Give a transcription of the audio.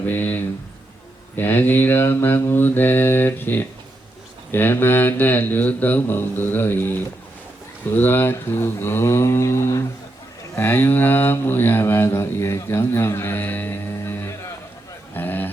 ပင် ကြံစည်တော်မမူသဖြင့် ဗြဟ္မာနတ်လူသုံးပုံသူတို့၏ ပူဇော်ထူးကို ခံယူတော်မူရပါသော ဤအကြောင်းကြောင့်လည်း အရ